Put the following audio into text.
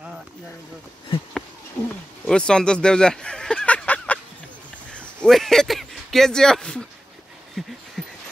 O Santosh Deuja. KGF.